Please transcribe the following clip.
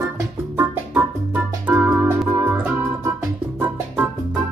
(no speech)